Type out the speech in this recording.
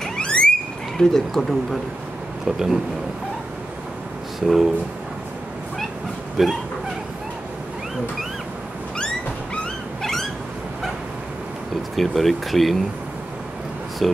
Do the cotton bud. Cotton. So, very, it's get very clean. So.